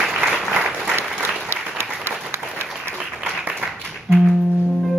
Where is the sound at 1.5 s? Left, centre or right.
Right.